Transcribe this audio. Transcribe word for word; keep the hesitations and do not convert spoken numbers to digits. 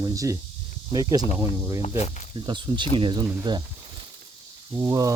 건지 몇 개에서 나온 건지 모르겠는데 일단 순치긴 해줬는데, 우와.